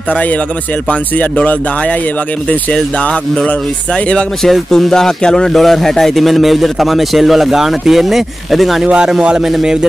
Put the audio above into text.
4යි, ඒ වගේම ෂෙල් 500ක් ඩොලර් 10යි, ඒ වගේම ඉතින් ෂෙල් 1000ක් ඩොලර් 20යි, ඒ වගේම ෂෙල් 3000ක් යාළුවනේ ඩොලර් 60යි. ඉතින් මෙන්න මේ විදිහට තමයි මේ ෂෙල් වල ගාණ තියෙන්නේ. ඉතින් අනිවාර්යයෙන්ම ඔයාලා මෙන්න මේ විදිහට.